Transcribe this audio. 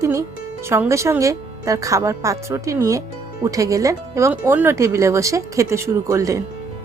তিনি সঙ্গে সঙ্গে তার খাবার পাত্রটি নিয়ে উঠে গেলেন এবং অন্য টেবিলে বসে খেতে শুরু করলেন।